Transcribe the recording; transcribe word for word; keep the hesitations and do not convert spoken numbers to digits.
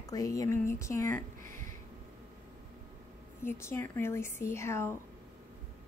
I mean, you can't you can't really see how.